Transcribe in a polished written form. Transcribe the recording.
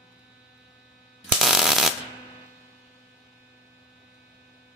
(no speech)